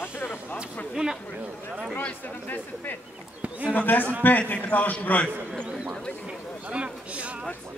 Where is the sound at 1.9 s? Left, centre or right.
Left.